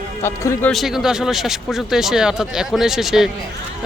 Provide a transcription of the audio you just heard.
তাৎক্ষণিকভাবে সে কিন্তু আসলে শেষ পর্যন্ত এসে, অর্থাৎ এখন এসে সে।